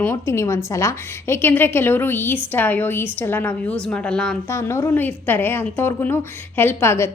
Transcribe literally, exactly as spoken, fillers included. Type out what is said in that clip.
ನೋಡ್ತೀನಿ ಒಂದು ಸಲ. ಏಕೆಂದರೆ ಕೆಲವರು ಈಸ್ಟ್, ಅಯ್ಯೋ ಈಸ್ಟೆಲ್ಲ ನಾವು ಯೂಸ್ ಮಾಡಲ್ಲ ಅಂತ ಅನ್ನೋರು ಇರ್ತಾರೆ, ಅಂಥವ್ರಿಗೂ ಹೆಲ್ಪ್ ಆಗುತ್ತೆ.